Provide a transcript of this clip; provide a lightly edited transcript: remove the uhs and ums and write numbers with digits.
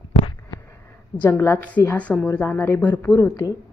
जंगलात सिंहासमोर जाणारे भरपूर होते.